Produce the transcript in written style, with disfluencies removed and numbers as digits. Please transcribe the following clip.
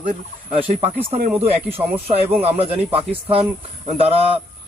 সেই পাকিস্তানের মধ্যে একই সমস্যা এবং আমরা জানি পাকিস্তান দ্বারা।